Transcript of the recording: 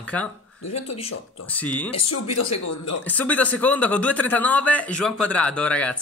218. Sì. E subito secondo. E subito secondo con 2,39 Juan Cuadrado, ragazzi.